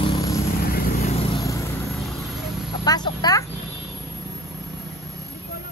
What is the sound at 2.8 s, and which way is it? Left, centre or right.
Speech, centre.